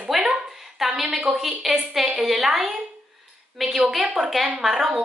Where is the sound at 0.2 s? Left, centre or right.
Centre.